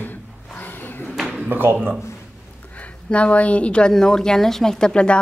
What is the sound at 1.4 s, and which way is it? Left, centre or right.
Speech, right.